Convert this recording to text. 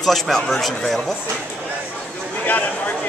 Flush mount version available.